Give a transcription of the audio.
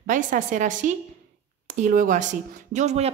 Vais a hacer así y luego así. Yo os voy a